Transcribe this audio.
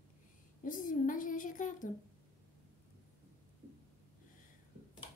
Yusuf'cum ben sana şaka yaptım.